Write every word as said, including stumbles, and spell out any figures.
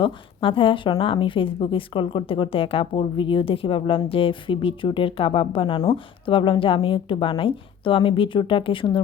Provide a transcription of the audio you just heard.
মাথায় আসলো না। আমি ফেসবুকে স্ক্রল করতে করতে এক আপুর ভিডিও দেখে ভাবলাম যে বিটরুটের কাবাব বানানো, তো ভাবলাম যে আমিও একটু বানাই। তো আমি বিটরুটটাকে সুন্দর।